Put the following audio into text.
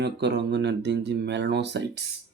యొక్క రంగు నిర్ణయించి మెలనోసైట్స్.